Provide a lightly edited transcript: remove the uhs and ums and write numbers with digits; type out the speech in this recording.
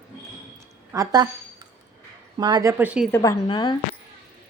आता माझ्यापाशी इथं भांडणं.